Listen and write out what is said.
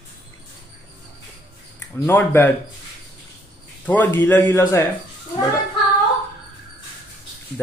Not bad, थोड़ा गीला गीला सा है, बट।